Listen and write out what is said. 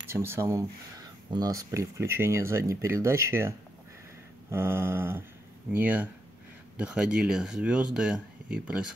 Тем самым у нас при включении задней передачи не доходили звезды и происходило.